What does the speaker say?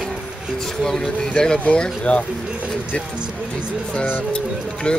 Dit is gewoon, het idee loopt door. Ja. En dit niet, of de kleur.